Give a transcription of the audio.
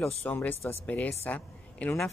Los hombres tu aspereza en una.